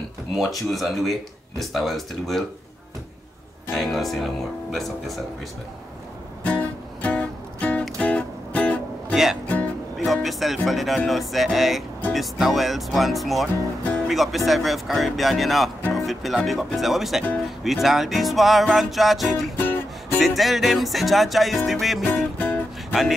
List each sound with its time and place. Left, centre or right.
0.4 s speech: centre
3.7 s speech: centre
6.4 s music: centre
9.1 s speech: centre
9.9 s music: centre
11.1 s speech: centre
19.5 s music: left
20.2 s speech: centre
22.4 s music: left